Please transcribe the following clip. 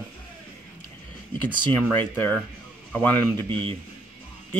You can see them right there. I wanted them to be